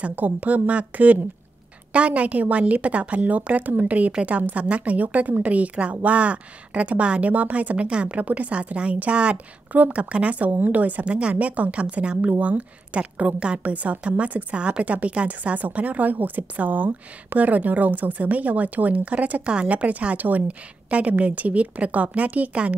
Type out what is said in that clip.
สังคมเพิ่มมากขึ้น ด้านนายเทวัญ ลิปตพัลลภรัฐมนตรีประจำสำนักนายกรัฐมนตรีกล่าวว่ารัฐบาลได้มอบให้สำนักงานพระพุทธศาสนาแห่งชาติร่วมกับคณะสงฆ์โดยสำนักงานแม่กองธรรมสนามหลวงจัดโครงการเปิดสอบธรรมศึกษาประจำปีการศึกษา 2562 เพื่อรณรงค์ส่งเสริมให้เยาวชนข้าราชการและประชาชนได้ดำเนินชีวิตประกอบหน้าที่การ